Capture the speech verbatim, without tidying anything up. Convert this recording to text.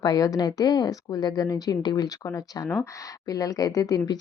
పయోధనైతే school దగ్గర నుంచి ఇంటికి పిలుచుకొని వచ్చాను. పిల్లలకైతే తినిపించి.